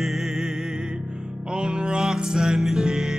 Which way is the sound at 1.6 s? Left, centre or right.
Right.